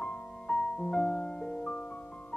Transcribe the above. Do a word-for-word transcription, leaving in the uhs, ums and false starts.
(no speech)